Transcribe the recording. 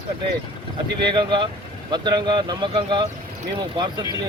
అంటే అతి వేగంగా, భద్రంగా, నమ్మకంగా మేము పార్సల్స్ని.